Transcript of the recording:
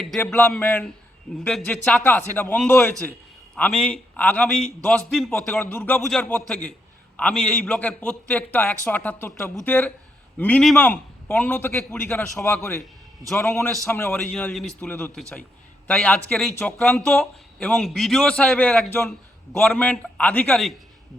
ডেভেলপমেন্টের যে চাকা সেটা বন্ধ হয়েছে। আমি আগামী 10 দিন পর থেকে, অর্থাৎ দুর্গাপূজার পর থেকে আমি এই ব্লকের প্রত্যেকটা 178টা বুথের মিনিমাম 15 থেকে 20খানা সভা করে জনগণের সামনে অরিজিনাল জিনিস তুলে ধরতে চাই। তাই আজকের এই চক্রান্ত এবং বিডিও সাহেবের একজন গভর্নমেন্ট আধিকারিক।